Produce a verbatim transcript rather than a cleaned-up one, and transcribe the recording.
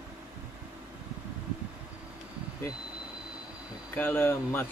Okay, the color much.